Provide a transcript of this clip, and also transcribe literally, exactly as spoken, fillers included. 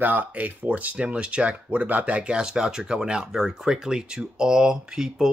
About a fourth stimulus check? What about that gas voucher going out very quickly to all people?